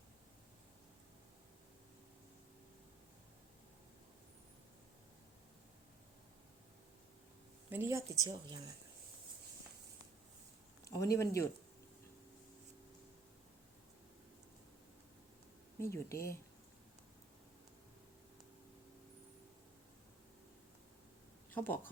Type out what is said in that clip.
วันนี้ยอดติดเชื้อออกยังอะ อ๋อวันนี้วันหยุด ไม่หยุดดิ เขาบอก